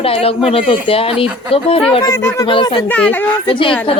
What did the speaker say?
Dialogue म्हणत होत्या आणि इतकं भारी वाटत होतं, तुम्हाला सांगते. म्हणजे एखादा.